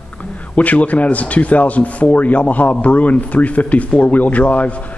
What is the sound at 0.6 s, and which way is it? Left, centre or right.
Speech, left.